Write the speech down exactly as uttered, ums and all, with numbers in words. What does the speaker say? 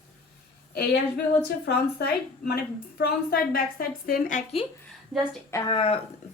এই আসবে হচ্ছে ফ্রন্ট সাইড, মানে front side back side same একই, জাস্ট।